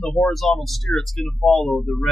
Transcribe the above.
The horizontal steer, it's going to follow the red.